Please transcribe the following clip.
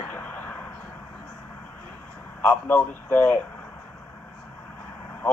I've noticed that.